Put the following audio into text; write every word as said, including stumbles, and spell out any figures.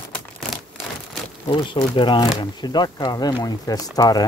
O să o deranjăm. Și dacă avem o infestare